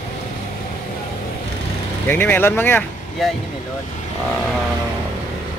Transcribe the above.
Yang ini melon Bang ya? Iya, ini melon.